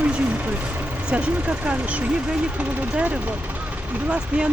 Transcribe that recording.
Жінкою. Ця жінка каже, що їй вилікувало дерево, і, власне, я